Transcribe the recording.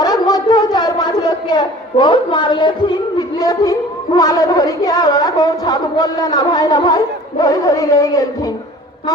মধ্যে 4-5 লোককে বহুত মারলেথিন, পিটলেথিন, হুয়ালে ধরিকে আর ওরা কেউ ছাদ বললে না ভাই না ভাই, ধরি ধরি লেগে গেলথিন।